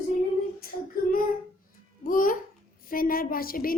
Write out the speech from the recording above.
Kuzenimin takımı bu. Fenerbahçe. Benim.